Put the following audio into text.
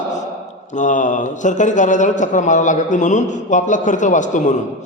सरकारी कार्यालयाला चकरा मारावं लागत नाही म्हणून व आपला खर्च वाचतो म्हणून.